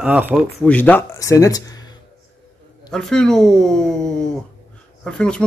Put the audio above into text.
آخر في وجده سنة 2000 و 2018.